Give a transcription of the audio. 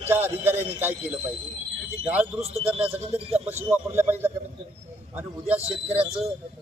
अधिकाऱ्यांनी काय केलं पाहिजे की ती गाळ दुरुस्त करण्यासाठी तरी मशीन वापरल्या पाहिजे कमीत कमी. आणि उद्या शेतकऱ्याचं.